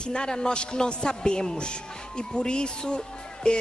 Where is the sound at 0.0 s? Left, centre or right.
Left.